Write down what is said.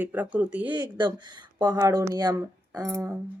પ્રકૃતિ એકદમ પહાડોની આમ.